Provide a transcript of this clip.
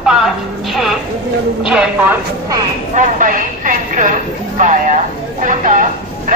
5 6 Jaipur से Mumbai central via Kota.